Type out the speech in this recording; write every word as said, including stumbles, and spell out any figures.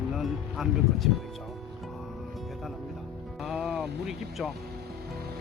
있는 암벽 끝이 보이죠. 아, 대단합니다. 아, 물이 깊죠.